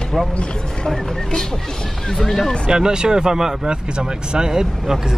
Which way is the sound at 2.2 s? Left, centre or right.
Centre.